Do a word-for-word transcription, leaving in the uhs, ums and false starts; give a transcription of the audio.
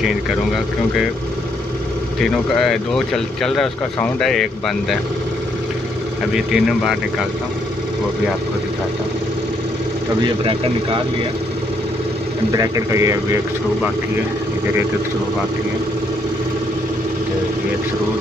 Change करूँगा, क्योंकि तीनों का दो चल चल रहा है, उसका साउंड है, एक बंद है। अभी तीनों बाहर निकालता हूँ, वो भी आपको दिखाता हूँ। तो अभी ये ब्रैकेट निकाल लिया, ब्रैकेट का ये अभी एक स्क्रू बाकी है, इधर एक एक स्क्रू बाकी है, तो ये एक स्क्रू।